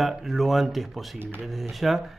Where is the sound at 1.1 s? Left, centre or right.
Right.